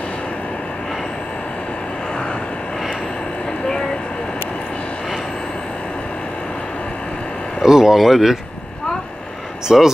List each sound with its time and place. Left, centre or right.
7.6 s speech: centre
9.7 s speech: centre